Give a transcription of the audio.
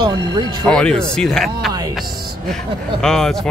Oh, I didn't even see that. Nice. Oh, it's funny.